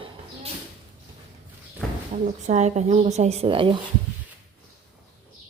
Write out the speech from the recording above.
ทางลูกชายก็ยังบ่ใส่เสื้ออยู่